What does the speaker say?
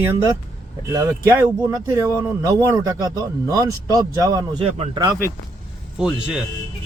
અંદર. એટલે હવે ક્યાંય ઊભું નથી રહેવાનું, 99% તો નોન સ્ટોપ જવાનું છે, પણ ટ્રાફિક ફૂલ છે.